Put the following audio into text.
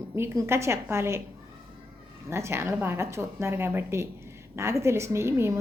మీకు ఇంకా చెప్పాలి, నా ఛానల్ బాగా చూస్తున్నారు కాబట్టి నాకు తెలిసినవి మీ.